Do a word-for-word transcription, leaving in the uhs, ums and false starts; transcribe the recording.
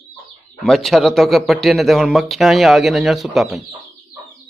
मच्छर तो के पट्टे ने ते हुण मक्खियां ही आ गए नजर सुता पई।